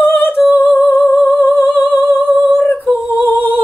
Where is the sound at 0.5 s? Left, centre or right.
Left.